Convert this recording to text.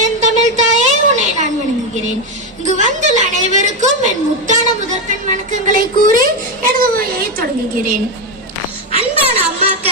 என் தமிழ் தாயே, உன்னை நான் வணங்குகிறேன். இங்கு வந்துள்ள அனைவருக்கும் என் முத்தான முதற்கண் வணக்கங்களை கூறி எனது உரையை தொடங்குகிறேன். அன்பான அம்மாக்கள்.